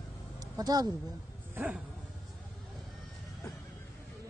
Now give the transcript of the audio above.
50 रुपये।